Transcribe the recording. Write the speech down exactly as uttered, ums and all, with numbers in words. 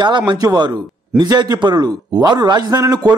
చాలా మంచివారు, నిజాయితీ పరులు. వారు రాజధానిని కోరు.